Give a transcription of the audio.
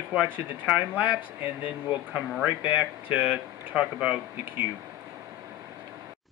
Watch of the time lapse, and then we'll come right back to talk about the cube.